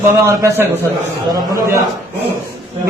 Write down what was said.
বাবা আমার পেশা গোছা দিচ্ছে। ধরার পরে দিয়া।